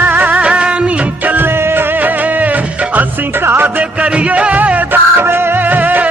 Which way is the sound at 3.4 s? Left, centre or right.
Right.